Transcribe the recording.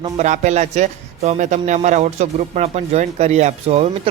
Number આપેલા છે, તો અમે તમને અમારા વોટ્સઅપ ગ્રુપમાં પણ જોઈન કરી આપશું. હવે મિત્રો.